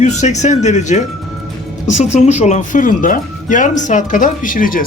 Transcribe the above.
180 derece ısıtılmış olan fırında yarım saat kadar pişireceğiz.